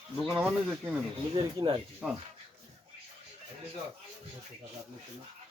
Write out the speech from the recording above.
দোকান আমার নিজে কিনে দেবো। নিজের কিনা আর কি। হ্যাঁ।